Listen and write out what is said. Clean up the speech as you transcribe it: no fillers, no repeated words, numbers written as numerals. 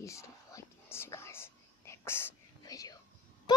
Please like and see you guys next video.